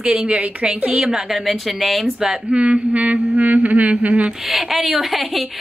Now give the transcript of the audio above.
Getting very cranky. I'm not gonna mention names, but anyway,